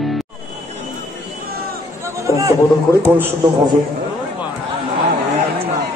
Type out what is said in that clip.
প্রান্ত বদল করে গোল শূন্য ভাবে।